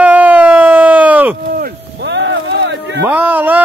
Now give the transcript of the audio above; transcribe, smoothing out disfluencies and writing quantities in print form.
Молодец!